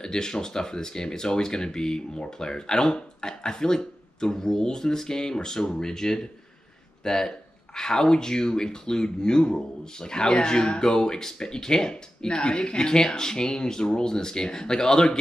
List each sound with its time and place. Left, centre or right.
0.0 s speech: left